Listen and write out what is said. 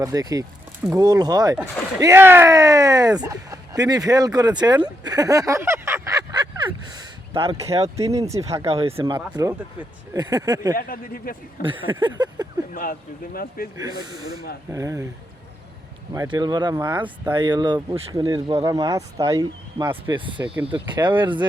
দেখি গোল হয়। ইয়েস, তিনি ফেল করেছেন। তার খেয়াও 3 ইঞ্চি ফাঁকা হয়েছে মাত্র। হ্যাঁ, মাইটেল ভরা মাছ, তাই হলো পুষ্করিণীর ভরা মাছ, তাই মাছ পেয়েছে। কিন্তু খেয়ের যে